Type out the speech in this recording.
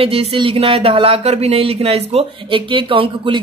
जैसे लिखना है, दहलाकर भी नहीं लिखना है इसको, एक एक अंक को लिख।